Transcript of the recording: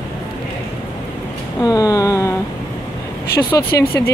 679.